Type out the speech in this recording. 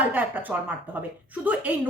একটা চড় মারতে হবে। শুধু এই।